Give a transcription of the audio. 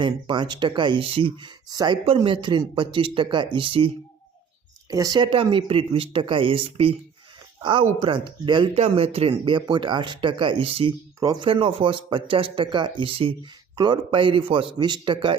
5% EC, cypermethrin 25% EC, એસેટામિપ્રિડ 20% SP. આ ઉપરાંત ડેલ્ટામેથ્રિન 2.8% EC, profenofos 50% EC, chlorpyrifos 20%.